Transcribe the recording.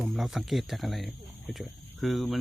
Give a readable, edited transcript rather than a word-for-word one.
เราสังเกตจากอะไรผู้ช่วย คือมัน